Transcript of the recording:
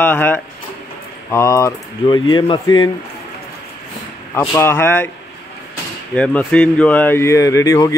है। और जो ये मशीन आपका है, ये मशीन जो है ये रेडी हो गया।